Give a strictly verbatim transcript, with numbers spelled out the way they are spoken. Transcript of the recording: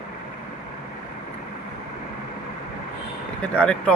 এখানে আরেকটা।